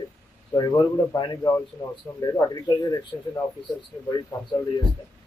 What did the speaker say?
So ఎవరు కూడా panic కావాల్సిన అవసరం లేదు. అగ్రికల్చర్ ఎక్స్టెన్షన్ ఆఫీసర్స్ని పోయి కన్సల్ట్ చేస్తే.